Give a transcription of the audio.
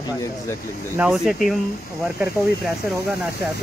Exactly. ना उसे team worker को भी प्रेशर होगा ना स्ट्रेस।